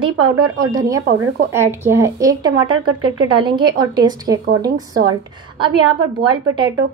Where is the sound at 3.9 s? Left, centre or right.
Centre.